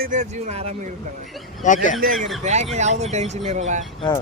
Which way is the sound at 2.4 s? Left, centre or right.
Right.